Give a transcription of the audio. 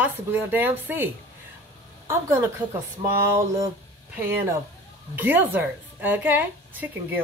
Possibly a damn seed. I'm gonna cook a small little pan of gizzards, okay? Chicken gizzards.